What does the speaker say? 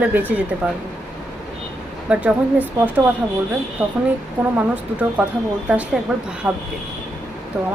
বেঁচে যেতে পারবো। বাট যখন তুমি স্পষ্ট কথা বলবে, তখনই কোনো মানুষ দুটো কথা বলতে আসলে একবার ভাববে। তো।